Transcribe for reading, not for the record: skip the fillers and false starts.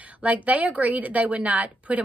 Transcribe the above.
Like, they agreed they would not put him